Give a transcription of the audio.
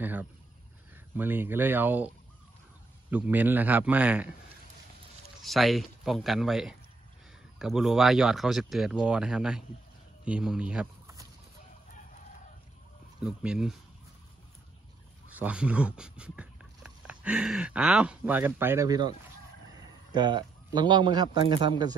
นะครับ มื้อนี้ก็เลยเอาลูกเหม็นนะครับ มาใส่ป้องกันไว้ ก็บ่รู้ว่ายอดเขาจะเกิดบ่นะครับนะ นี่หม่องนี้ครับ ลูกเหม็นสองลูก เอาว่ากันไปนะพี่น้อง ก็ลองๆ มั้งครับ ตั้งกระซ้ำกระแส